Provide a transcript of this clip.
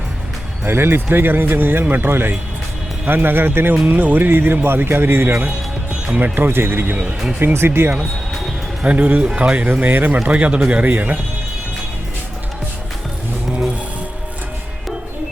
അതിലെ ലിഫ്റ്റിലേക്ക് ഇറങ്ങി ചെന്ന് കഴിഞ്ഞാൽ മെട്രോയിലായി. ആ നഗരത്തിനെ ഒരു രീതിയിലും ബാധിക്കാത്ത രീതിയിലാണ് മെട്രോ ചെയ്തിരിക്കുന്നത്. പിങ്ക് സിറ്റിയാണ് അതിന്റെ ഒരു കള. ഇത് നേരെ മെട്രോയ്ക്കകത്തോട്ട് കയറുകയാണ്.